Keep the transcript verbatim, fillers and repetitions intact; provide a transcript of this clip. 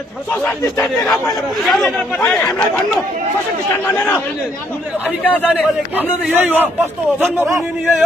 Social distance देखा पहिले पुलिसहरू, अनि हामीलाई भन्नु सोसल डिस्टेन्स भनेर। हामी कहाँ जाने? हाम्रो त यही हो, जन्मभूमि नि यही हो।